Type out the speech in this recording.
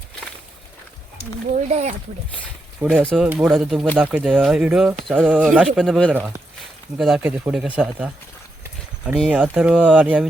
Board आहे पुढे. पुढे असं बोर्ड आता तुमका दाखवते. व्हिडिओ लास्टपर्यंत बघत राहा, तुमका दाखवते पुढे कसं आता. आणि अथर्व आणि आम्ही.